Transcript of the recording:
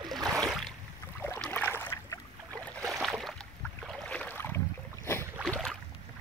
(no speech)